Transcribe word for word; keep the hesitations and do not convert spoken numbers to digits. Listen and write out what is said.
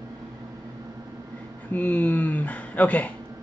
Hmm, okay.